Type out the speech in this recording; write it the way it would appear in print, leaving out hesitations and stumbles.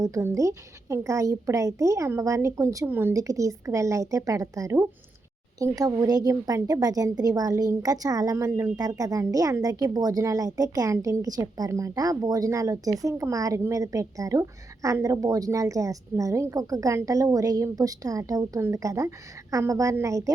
అవుతుంది. ఇంకా ఇప్పుడైతే అమ్మవారిని కొంచెం ముందుకు తీసుకువెళ్ళి అయితే పెడతారు. ఇంకా ఊరేగింపు అంటే భజంత్రి వాళ్ళు ఇంకా చాలామంది ఉంటారు కదండి. అందరికీ భోజనాలు అయితే క్యాంటీన్కి చెప్పారన్నమాట. భోజనాలు వచ్చేసి ఇంకా మారుగు మీద పెట్టారు. అందరూ భోజనాలు చేస్తున్నారు. ఇంకొక గంటలో ఊరేగింపు స్టార్ట్ అవుతుంది కదా. అమ్మవారిని అయితే.